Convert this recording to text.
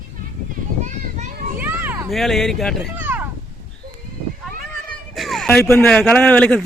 மேலே ஏறி காட்டுறேன். இப்போ இந்த கலங்கரை விளக்கத்தை.